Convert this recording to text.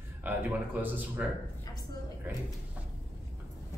Do you want to close this in prayer? Absolutely. Great.